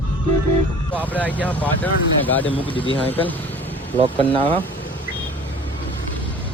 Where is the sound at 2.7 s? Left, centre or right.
Centre.